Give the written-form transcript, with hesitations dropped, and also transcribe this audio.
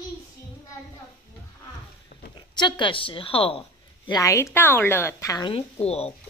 行人的符号。这个时候，来到了糖果。